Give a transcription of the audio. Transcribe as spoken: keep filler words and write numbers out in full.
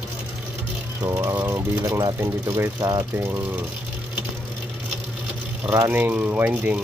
So ang bilang natin dito guys sa ating running winding.